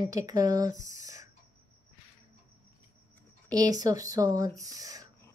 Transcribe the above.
Pentacles, Ace of Swords.